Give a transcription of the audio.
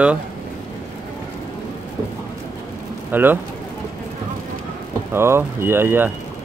Halo? Halo? Oh, iya.